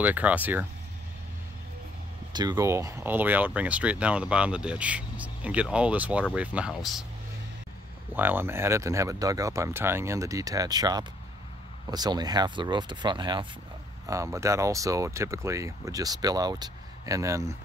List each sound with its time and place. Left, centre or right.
0.0 s speech: centre
2.3 s speech: centre
8.1 s speech: centre